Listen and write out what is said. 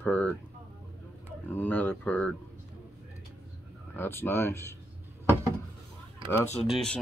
Perd. Another perd. That's nice. That's a decent.